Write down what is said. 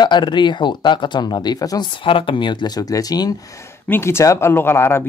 الريح طاقة نظيفة، صفحة رقم 133 من كتاب اللغة العربية.